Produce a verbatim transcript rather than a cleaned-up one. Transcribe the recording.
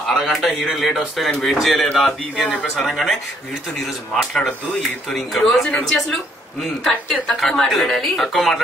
అరగంట heroine late వస్తే నేను వెయిట్ చేయలేదా అది ఇది అని చెప్పేసి అనగానే వీడితో ఈ రోజు మాట్లాడద్దు, వీడితో ఇంకా రోజు నుంచి అసలు కట్ తక్కువ మాట్లాడాలి, తక్కువ మాట్లాడాలి.